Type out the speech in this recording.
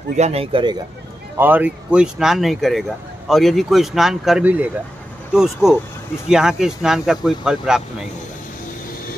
पूजा नहीं करेगा और कोई स्नान नहीं करेगा, और यदि कोई स्नान कर भी लेगा तो उसको इस यहाँ के स्नान का कोई फल प्राप्त नहीं होगा।